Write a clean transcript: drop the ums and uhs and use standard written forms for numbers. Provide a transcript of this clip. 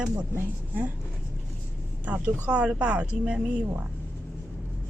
หมดไหมฮะ ตอบทุกข้อหรือเปล่าที่แม่ไม่อยู่อ่ะ